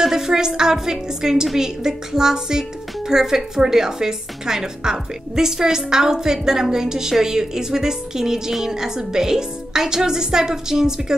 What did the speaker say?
So the first outfit is going to be the classic, perfect for the office kind of outfit. This first outfit that I'm going to show you is with a skinny jean as a base. I chose this type of jeans because